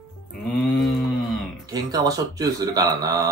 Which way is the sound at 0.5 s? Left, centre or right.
Centre.